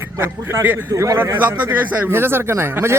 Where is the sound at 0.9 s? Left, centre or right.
Right.